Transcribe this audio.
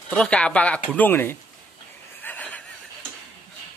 Terus kayak apa, kayak gunung ini?